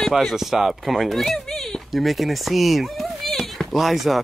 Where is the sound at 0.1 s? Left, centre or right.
Centre.